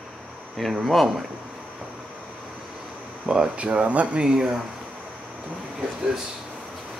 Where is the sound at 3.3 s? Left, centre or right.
Right.